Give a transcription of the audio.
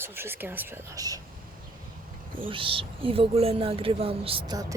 Są wszystkie na sprzedaż. Już i w ogóle nagrywam statyw.